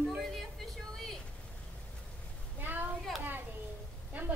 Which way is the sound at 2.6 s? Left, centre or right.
Right.